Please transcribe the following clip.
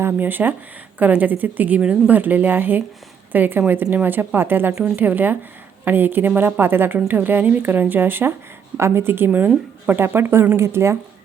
आम्ही अशा करंज्या तिथे तिघी मिळून भरलेल्या आहे. तर एका मैत्रिणीने माझ्या पात्या लाटून ठेवल्या आणि एकीने मला पात्या लाटून ठेवल्या आणि मी करंज्या अशा आम्ही तिघी मिळून पटापट भरून घेतल्या.